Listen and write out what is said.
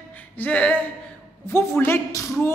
Vous voulez trop.